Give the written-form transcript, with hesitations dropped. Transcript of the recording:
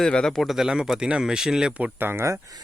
விதை போட்டது எல்லாமே பார்த்தீங்கன்னா மெஷின்லேயே போட்டாங்க.